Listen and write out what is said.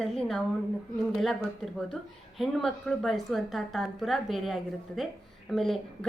ಅಲ್ಲಿ ನಾವು ನಿಮಗೆಲ್ಲ ಗೊತ್ತಿರ್ಬೋದು, ಹೆಣ್ಣು ಮಕ್ಕಳು ಬಳಸುವಂಥ ತಾನ್ಪುರ ಬೇರೆ ಆಗಿರುತ್ತದೆ. ಆಮೇಲೆ.